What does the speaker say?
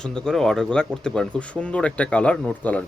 পছন্দ করে অর্ডারগুলো করতে পারেন। খুব সুন্দর একটা colour, note colour.